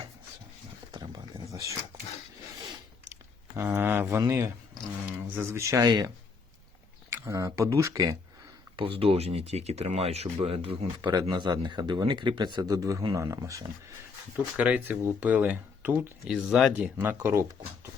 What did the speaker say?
Все, треба один защелкнути. Вони зазвичай подушки повздовжні, ті, які тримають, щоб двигун вперед-назад не ходив, вони кріпляться до двигуна на машину. Тут корейці влупили тут і ззаді на коробку.